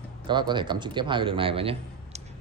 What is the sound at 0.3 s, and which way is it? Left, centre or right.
A man's voice, centre.